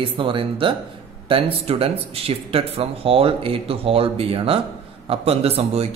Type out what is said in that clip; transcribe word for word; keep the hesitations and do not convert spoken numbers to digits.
എന്ന് പറയുന്നത് ten students shifted from hall A to hall B ആണ്. അപ്പോൾ എന്ത് സംഭവിക്കും?